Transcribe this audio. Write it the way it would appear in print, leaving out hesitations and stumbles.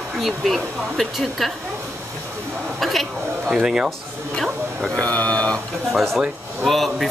You big patuka. Okay. Anything else? No. Okay. Leslie? Well,